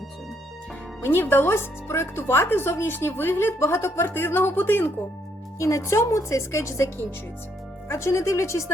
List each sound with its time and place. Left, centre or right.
1.0 s speech: left
5.5 s speech: left